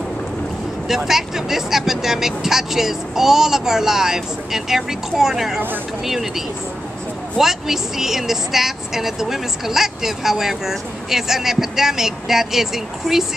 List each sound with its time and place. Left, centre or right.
0.8 s speech: centre